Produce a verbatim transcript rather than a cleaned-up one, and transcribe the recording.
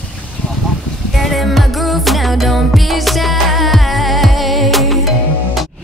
Get in my groove now, don't be shy.